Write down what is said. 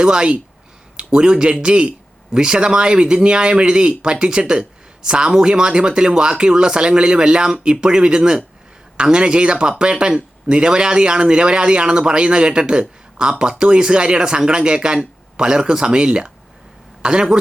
തെളിവായി ഒരു ജഡ്ജി വിശദമായ വിധിന്യായം എഴുതി പറ്റിച്ചിട്ട് സാമൂഹ്യ മാധ്യമത്തിലും ബാക്കിയുള്ള സ്ഥലങ്ങളിലുമെല്ലാം ഇപ്പോഴും ഇരുന്ന് അങ്ങനെ ചെയ്ത പപ്പേട്ടൻ നിരപരാധിയാണ് നിരപരാധിയാണെന്ന് പറയുന്ന കേട്ടിട്ട് ആ 10 വയസ്സുകാരിയുടെ സങ്കടം കേൾക്കാൻ പലർക്കും സമയമില്ല. അതിനെക്കുറിച്ച്.